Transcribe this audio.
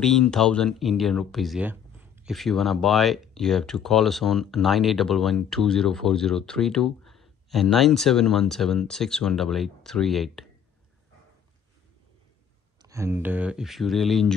14,000 Indian rupees. Yeah, if you wanna buy, you have to call us on 9811204032 and 9717618838. And if you really enjoy.